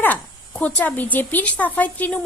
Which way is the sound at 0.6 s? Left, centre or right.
Centre.